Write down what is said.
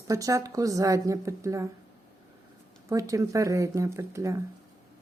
Спочатку задня петля, потім передня петля.